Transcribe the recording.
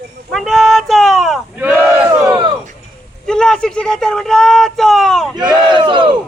मंडळाचा, जिल्हा शिक्षकेतर मंडळाचा.